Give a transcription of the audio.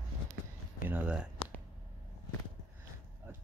You know that.